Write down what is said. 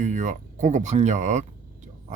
고급 학력.